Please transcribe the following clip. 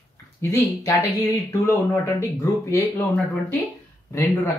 ఇది కేటగిరీ 2లో ఉన్నటువంటి గ్రూప్ ఏలో ఉన్నటువంటి రెండు రకాల.